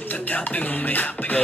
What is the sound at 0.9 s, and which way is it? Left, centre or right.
Music, left.